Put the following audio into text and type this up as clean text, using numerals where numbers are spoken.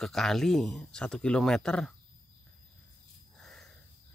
Ke kali 1 kilometer.